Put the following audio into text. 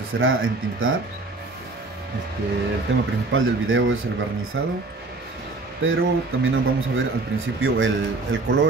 Será entintar. El tema principal del video es el barnizado, pero también vamos a ver al principio el color.